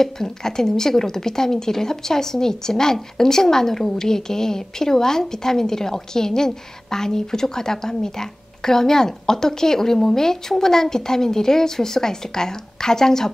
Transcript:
유제품 같은 음식으로도 비타민 D를 섭취할 수는 있지만 음식만으로 우리에게 필요한 비타민 D를 얻기에는 많이 부족하다고 합니다. 그러면 어떻게 우리 몸에 충분한 비타민 D를 줄 수가 있을까요? 가장